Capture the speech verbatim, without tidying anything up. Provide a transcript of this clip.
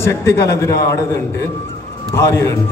శక్తి కలదిరా ఆడదంటే భార్య అంటే.